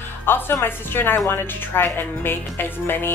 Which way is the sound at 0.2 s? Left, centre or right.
Left.